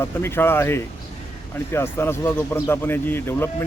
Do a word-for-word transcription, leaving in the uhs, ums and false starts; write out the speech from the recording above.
प्राथमिक शाळा आहे आणि ते असतानासुद्धा जोपर्यंत आपण याची डेव्हलपमेंट.